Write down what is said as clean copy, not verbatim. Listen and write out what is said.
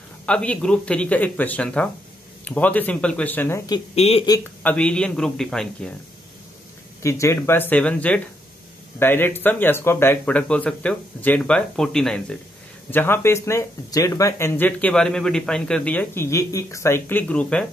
अब ये group theory का एक क्वेश्चन था, बहुत ही सिंपल क्वेश्चन है कि ए एक abelian group define किया है कि Z by 7Z direct sum, या इसको आप डायरेक्ट प्रोडक्ट बोल सकते हो, Z by 49Z, जहां पे इसने Z by NZ के बारे में भी डिफाइन कर दिया है कि ये एक साइक्लिक ग्रुप है।